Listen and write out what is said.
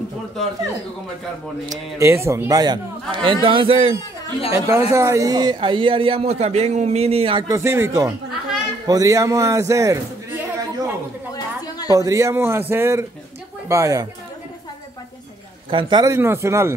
Un punto artístico como el carbonero. Eso, vaya. Entonces ahí haríamos también un mini acto cívico. Podríamos hacer, vaya, cantar el himno nacional.